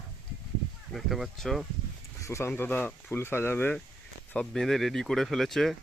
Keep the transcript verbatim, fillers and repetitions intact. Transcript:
দেখতে পাচ্ছ সুশান্ত দা ফুল সাজাবে, সব বেঁধে রেডি করে ফেলেছে।